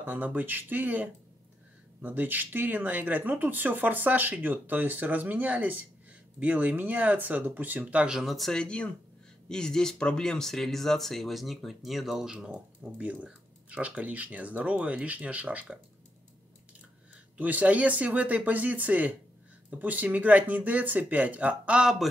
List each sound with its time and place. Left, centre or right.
0.0 s speech: right
17.4 s speech: centre